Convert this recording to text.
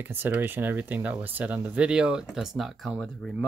Consideration everything that was said on the video, it does not come with a remote.